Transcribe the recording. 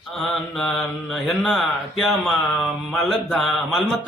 ह्यांना त्या मालमत्ता.